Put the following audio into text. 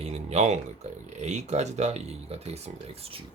A는 0, 그러니까 여기 A까지다 이 얘기가 되겠습니다. X축.